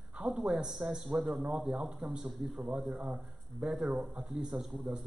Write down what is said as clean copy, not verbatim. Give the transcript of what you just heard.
How do I assess whether or not the outcomes of this provider are better or at least as good as